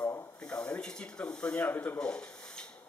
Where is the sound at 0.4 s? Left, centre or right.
Centre.